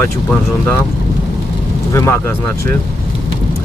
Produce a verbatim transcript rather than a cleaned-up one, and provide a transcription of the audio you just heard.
Pan żąda. Wymaga znaczy.